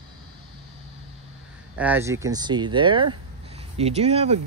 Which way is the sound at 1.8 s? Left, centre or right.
Centre.